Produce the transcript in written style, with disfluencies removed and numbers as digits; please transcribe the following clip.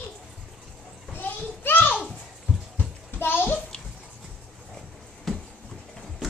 Dave. Dave.